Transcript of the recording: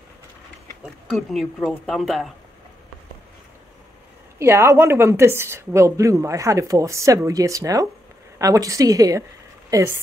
A good new growth down there. Yeah, I wonder when this will bloom. I had it for several years now. And what you see here is